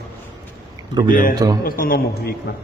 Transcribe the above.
Роблю то. В основному вікна.